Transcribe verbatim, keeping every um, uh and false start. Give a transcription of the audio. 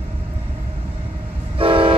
(no speech)